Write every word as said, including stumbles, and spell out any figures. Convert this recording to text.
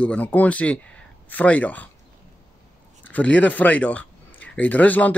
Nou kom ons sê Vrydag. Verlede Vrydag het Rusland.